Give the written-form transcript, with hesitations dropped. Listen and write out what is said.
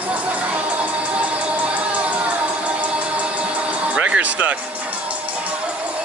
Record stuck.